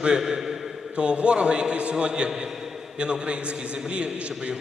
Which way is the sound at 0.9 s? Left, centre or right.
Right.